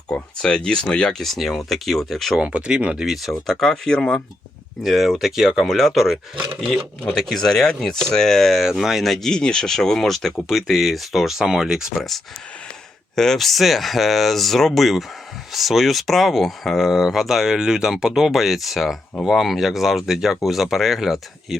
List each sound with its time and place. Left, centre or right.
0.1 s speech: centre
1.2 s speech: centre
2.4 s speech: right
3.1 s speech: centre
4.8 s speech: centre
7.1 s speech: centre
8.8 s speech: centre
9.0 s speech: centre
13.1 s speech: centre